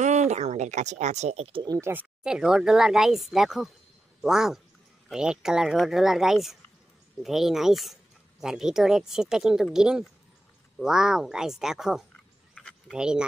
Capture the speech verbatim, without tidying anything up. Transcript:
And আমাদের কাছে আছে একটি interest road roller guys, দেখো, wow, red colour road roller guys, very nice, যার ভিতরের সিটটা কিন্তু green. Wow guys, দেখো, ভেরি নাইস।